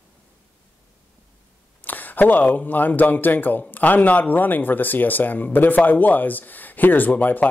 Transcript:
Hello, I'm Dunk Dinkle. I'm not running for the CSM, but if I was, here's what my